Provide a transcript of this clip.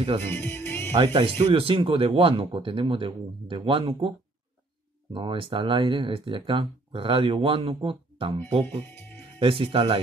Ahí está, Estudio 5 de Huánuco. Tenemos de Huánuco. No está al aire. Este de acá, Radio Huánuco, tampoco. Este está al aire.